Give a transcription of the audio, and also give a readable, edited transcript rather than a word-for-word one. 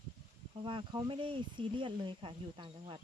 เพราะว่าเขาไม่ได้ซีเรียสเลยค่ะ อยู่ต่างจังหวัด